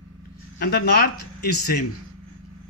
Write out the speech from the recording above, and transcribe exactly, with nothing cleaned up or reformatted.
And the north is same.